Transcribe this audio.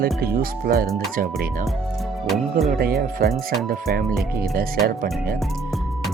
உங்களுக்கு யூஸ்ஃபுல்லாக இருந்துச்சு அப்படின்னா உங்களுடைய ஃப்ரெண்ட்ஸ் அண்ட் ஃபேமிலிக்கு இதை ஷேர் பண்ணுங்கள்.